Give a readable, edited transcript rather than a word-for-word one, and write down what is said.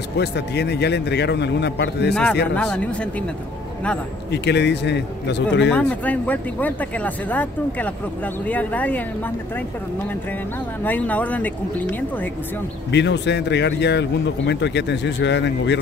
Respuesta tiene? ¿Ya le entregaron alguna parte de esas tierras? Nada, ni un centímetro, nada. ¿Y qué le dicen las autoridades? Pues nomás me traen vuelta y vuelta, que la SEDATU, que la Procuraduría Agraria, nomás me traen, pero no me entregan nada. No hay una orden de cumplimiento, de ejecución. ¿Vino usted a entregar ya algún documento aquí a Atención Ciudadana en Gobierno?